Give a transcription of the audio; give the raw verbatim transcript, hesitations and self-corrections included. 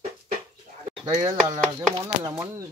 Đây là, là cái món này là món.